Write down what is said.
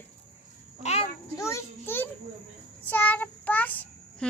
1 2 3 4 5।